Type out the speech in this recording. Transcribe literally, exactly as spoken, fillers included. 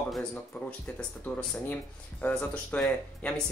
Obavezno poručite tastaturu sa njim, e, zato što je, ja mislim,